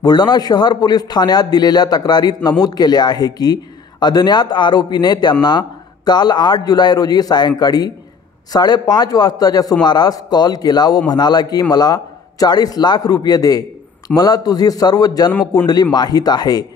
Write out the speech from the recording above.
बुलढाणा शहर पोलीस ठाण्यात दिलेल्या तक्रारीत नमूद केले आहे की अज्ञात आरोपीने त्यांना काल 8 जुलै रोजी सायंकाळी 5:30 वाजताच्या सुमारास कॉल केला व म्हणाला की मला 40 लाख रुपये दे, मला तुझी सर्व जन्मकुंडली माहीत आहे.